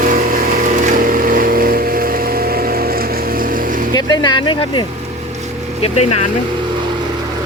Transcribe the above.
เก็บได้นานไหมครับเนี่ย เก็บได้นานไหม?